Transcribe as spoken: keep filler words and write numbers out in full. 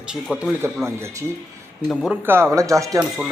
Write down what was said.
கொத்தமல்லி கருவேப்பிலை வாங்கியாச்சு. இந்த முருங்கைக்காய் விலை ஜாஸ்தியானு சொல்லு.